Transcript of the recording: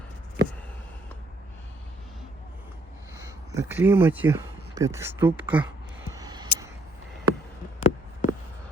На кліматі, п'ятиступка.